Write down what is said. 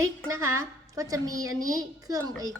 ริกนะคะ ก็จะมีอันนี้เครื่องไอ